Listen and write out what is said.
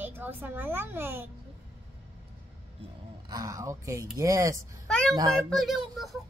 Ikaw sa malamig. Ah, okay. Yes. Parang purple yung buhok.